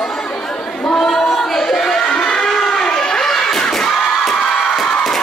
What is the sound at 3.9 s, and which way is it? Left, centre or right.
Crowd, centre.